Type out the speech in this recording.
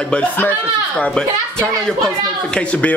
Button, smash the subscribe button, turn on your post notification bell.